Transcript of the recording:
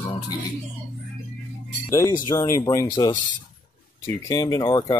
On TV. Today's journey brings us to Camden Archives.